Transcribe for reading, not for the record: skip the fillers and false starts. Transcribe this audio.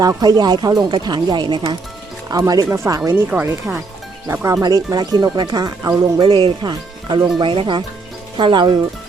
เราค่อยย้ายเขาลงกระถางใหญ่นะคะ เอาเมล็ดมาฝากไว้นี่ก่อนเลยค่ะ แล้วก็เอาเมล็ดมะระขี้นกนะคะ เอาลงไว้เลยค่ะ เอาลงไว้นะคะ ถ้าเรา